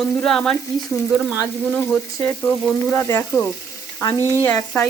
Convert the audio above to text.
বন্ধুরা, আমার কি সুন্দর মাছগুলো হচ্ছে। তো বন্ধুরা দেখো, আমি এক সাইড।